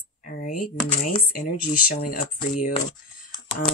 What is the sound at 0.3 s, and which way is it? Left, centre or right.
Speech, left.